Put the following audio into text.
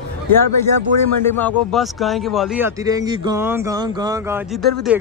यार भैया पूरी मंडी में आपको बस गाय की वाली आती रहेंगी, गां गां गां गां जिधर भी देख।